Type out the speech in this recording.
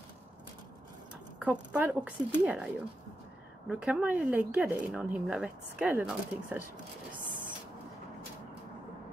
Koppar oxiderar ju. Då kan man ju lägga det i någon himla vätska eller någonting så här.